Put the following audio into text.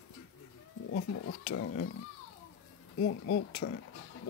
One more time. One more time.